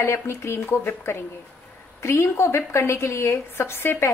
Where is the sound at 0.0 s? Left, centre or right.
Left.